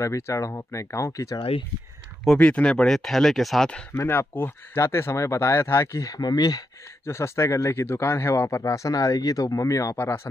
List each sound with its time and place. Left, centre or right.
0.0 s speech: left
2.3 s speech: centre
4.1 s speech: left
7.1 s speech: left
9.9 s speech: left